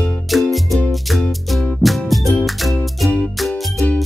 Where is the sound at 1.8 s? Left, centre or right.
Centre.